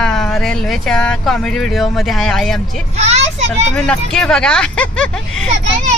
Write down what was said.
रेल्वेच्या कॉमेडी व्हिडिओमध्ये आहे आई आमची, तर तुम्ही नक्की बघा. सगळ्यांना.